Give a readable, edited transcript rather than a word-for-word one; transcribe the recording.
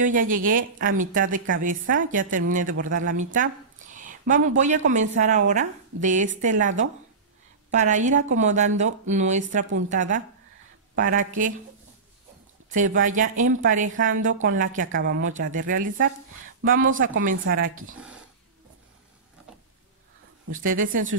Yo ya llegué a mitad de cabeza, ya terminé de bordar la mitad. Voy a comenzar ahora de este lado para ir acomodando nuestra puntada para que se vaya emparejando con la que acabamos ya de realizar. Vamos a comenzar aquí. Ustedes en su